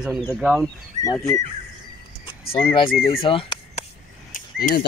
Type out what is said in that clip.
सक्नुहुन्छ ग्राउन्ड माथि सनराइज हुँदैछ, होइन।